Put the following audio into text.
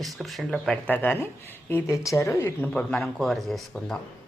డిస్క్రిప్షన్లో పెడతా. కానీ ఇవి తెచ్చారు. వీటిని ఇప్పుడు మనం కూర చేసుకుందాం.